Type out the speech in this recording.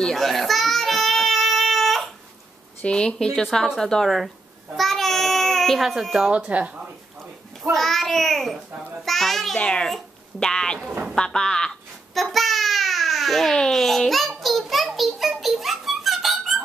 Yeah. Father. See, he just has a daughter. Father. He has a daughter. Father. Father. Dad. Papa. Papa. Yay. 50, 50, 50, 50.